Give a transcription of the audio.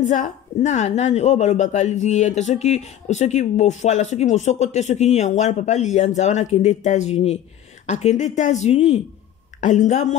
Na nani oyo balobaka liyanza, soki bofwala, soki mosoko te, soki nini yango wana. Papa Liyanza wana akende États-Unis, akende États-Unis, alinga.